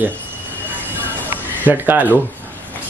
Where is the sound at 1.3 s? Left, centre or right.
Right.